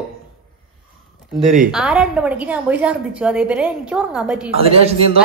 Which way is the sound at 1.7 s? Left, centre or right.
Centre.